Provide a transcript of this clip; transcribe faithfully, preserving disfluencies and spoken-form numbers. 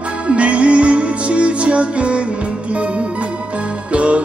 你是这坚定。